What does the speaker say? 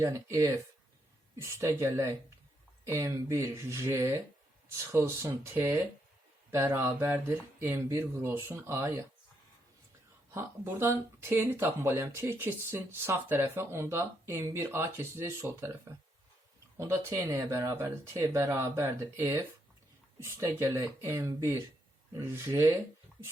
Yəni F üstə gələk M1J çıxılsın T bərabərdir M1 vurulsun A-ya. Ha, buradan T-ni tapmalıyam. T keçsin sağ tərəfə, onda M1A keçəcək sol tərəfə. Onda T nəyə bərabərdir? T bərabərdir F üstə gələk M1 J.